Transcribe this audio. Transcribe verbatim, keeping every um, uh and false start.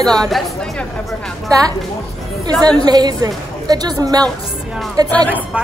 God. Best thing I've ever had. That is amazing. It just melts. Yeah. It's like.